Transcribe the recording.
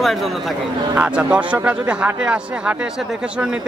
জন্য থাকে। আচ্ছা, দর্শকরা যদি হাটে আসে, হাটে এসে দেখে শুনে নিতে।